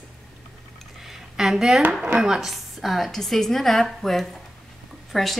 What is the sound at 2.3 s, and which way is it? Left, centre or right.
A woman's voice, centre.